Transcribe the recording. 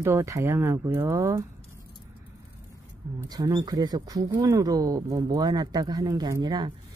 도 다양하고요. 저는 그래서 구근으로 뭐 모아놨다가 하는 게 아니라.